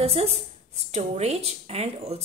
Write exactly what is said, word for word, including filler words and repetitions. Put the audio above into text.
This is storage and also.